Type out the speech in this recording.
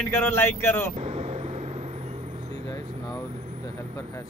करो, like करो। See guys, now the helper has